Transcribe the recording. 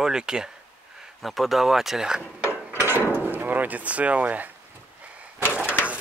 Ролики на подавателях вроде целые.